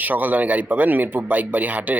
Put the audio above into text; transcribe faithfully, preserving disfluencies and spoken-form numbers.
সকল ধরনের গাড়ি পাবেন মিরপুর বাইক বাড়ি হাটের।